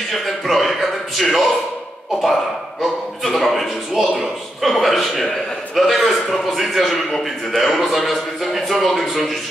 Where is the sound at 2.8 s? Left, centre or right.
Centre.